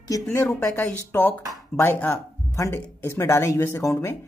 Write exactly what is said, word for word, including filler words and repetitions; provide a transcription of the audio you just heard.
कितने रुपए का stock bye fund इसमें डालें U S account में।